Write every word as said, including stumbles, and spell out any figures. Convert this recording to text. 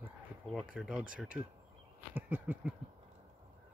People walk their dogs here too.